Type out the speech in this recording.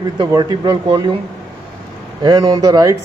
With the vertebral column, and on the right.